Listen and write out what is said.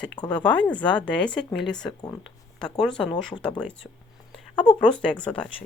Коливань за 10 мілісекунд. Також заношу в таблицю. Або просто як задача.